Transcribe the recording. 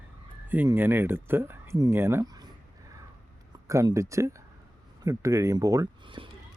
ഇങ്ങനെ എടുത്ത് ഇങ്ങനെ കണ്ടിച്ച് ഇട്ട് കഴിയുമ്പോൾ.